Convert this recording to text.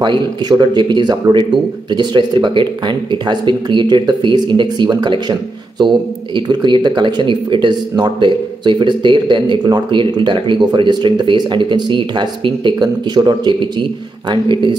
File kishore.jpg is uploaded to register S3 bucket, and it has been created the face index C1 collection. So it will create the collection if it is not there. So if it is there, then it will not create, it will directly go for registering the face. And you can see it has been taken kishore.jpg and it is